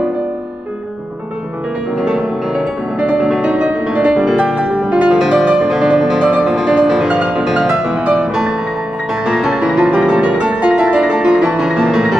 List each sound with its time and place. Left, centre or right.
2.0 s music: centre
3.0 s music: right